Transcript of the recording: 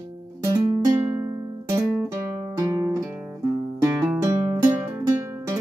(no speech)